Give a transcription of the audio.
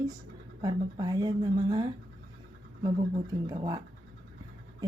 Para magpahayag ng mga mabubuting gawa.